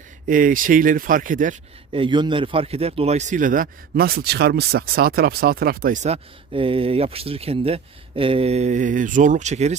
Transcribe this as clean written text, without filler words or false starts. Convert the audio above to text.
Şeyleri fark eder, yönleri fark eder. Dolayısıyla da nasıl çıkarmışsak sağ taraf sağ taraftaysa yapıştırırken de zorluk çekeriz.